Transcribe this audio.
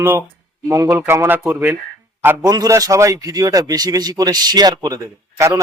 মঙ্গল কামনা করবেন। আর বন্ধুরা সবাই ভিডিওটা বেশি বেশি করে শেয়ার করে দেবেন, কারণ।